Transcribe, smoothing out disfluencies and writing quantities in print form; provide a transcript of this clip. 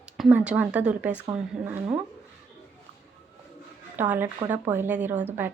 మంచం అంతా దులిపేసుకుంటున్నాను. టాయిలెట్ కూడా పోయలేదు ఈరోజు.